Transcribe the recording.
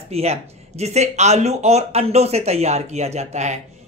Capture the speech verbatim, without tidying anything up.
है जिसे आलू और अंडों से तैयार किया जाता है।